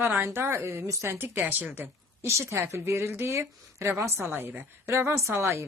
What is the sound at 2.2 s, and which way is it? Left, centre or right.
Speech, right.